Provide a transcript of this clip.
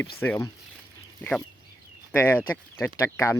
พเสริม นะครับ แต่จะจัดการ